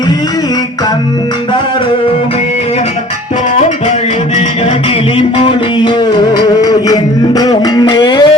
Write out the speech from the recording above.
கந்தருமே. தழுதிய கிளிமொழியோ என்றும்.